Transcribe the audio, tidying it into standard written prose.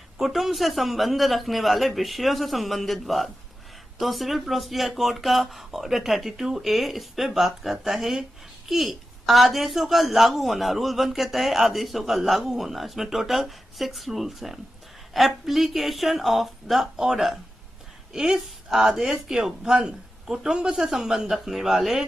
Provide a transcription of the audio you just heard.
कुटुंब से संबंध रखने वाले विषयों से संबंधित वाद। तो civil procedure code का ऑर्डर 32A इस पे बात करता है कि आदेशों का लागू होना। रूल 1 कहता है आदेशों का लागू होना। इसमें टोटल 6 रूल्स हैं। Application of the order, इस आदेश के उपबंध कुटुंब से संबंध रखने वाले।